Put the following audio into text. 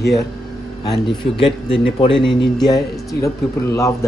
Here, and if you get the Napoleon in India, people love.